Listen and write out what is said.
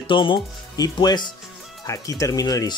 Tomo. Y pues aquí termino el.